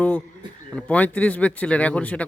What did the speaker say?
মানে 35 বেচছিলেন, এখন সেটা।